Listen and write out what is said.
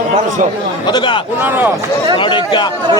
কত টাকা? 15 টাকা।